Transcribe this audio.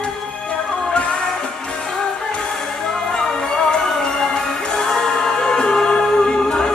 เก็บเอาไว้